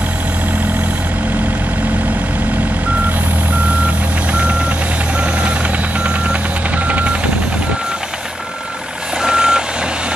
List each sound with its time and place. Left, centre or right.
3.8 s vehicle: right
6.9 s vehicle: right
9.2 s reversing beeps: centre